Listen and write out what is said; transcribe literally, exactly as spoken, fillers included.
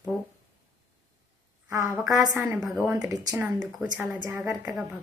ఆ అవకాశాన్ని భగవంతుడు ఇచ్చినందుకు చాలా జాగ్రత్తగా.